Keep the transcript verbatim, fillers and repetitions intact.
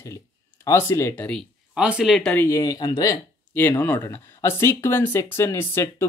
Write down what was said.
ಹೇಳಿ. Oscillatory oscillatory ಏ ಅಂದರೆ ಏನು ನೋಡೋಣ. A sequence x n is said to.